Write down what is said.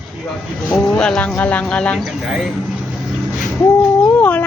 โอ้ อลัง อลัง อลัง จังได โอ้ อล